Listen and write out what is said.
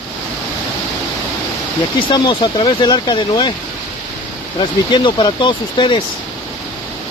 Y aquí estamos a través del Arca de Noé, transmitiendo para todos ustedes.